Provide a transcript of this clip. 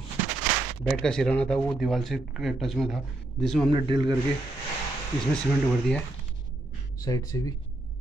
Bed का सिराना था वो दीवार से टच में था, जिसमें हमने ड्रिल करके इसमें सीमेंट भर दिया है साइड से भी।